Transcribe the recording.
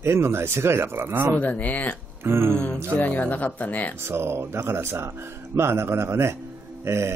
縁のない世界だからな。そうだね。うん、うちらにはなかったね。そう。だからさ、まあなかなかね、